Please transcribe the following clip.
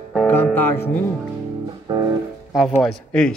Cantar junto. A voz. Ei.